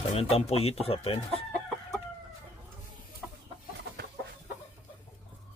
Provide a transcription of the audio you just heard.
También están pollitos apenas.